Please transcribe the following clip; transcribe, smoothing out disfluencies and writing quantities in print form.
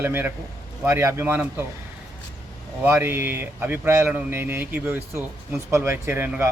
మేరకు వారి అభిమానంతో వారి అభిప్రాయాలను నేను ఏకీభవిస్తూ మున్సిపల్ వైస్ చైర్మన్గా.